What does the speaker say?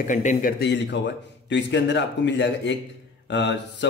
Contain करते ये लिखा हुआ है। तो इसके अंदर आपको मिल जाएगा एक सब।